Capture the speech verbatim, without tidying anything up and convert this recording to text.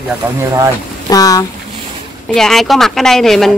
Giờ còn nhiêu thôi. À, bây giờ ai có mặt ở đây thì mình.